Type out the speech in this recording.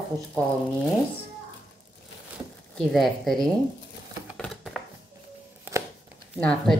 Φουσκώνεις. Και η δεύτερη. Να, αυτό.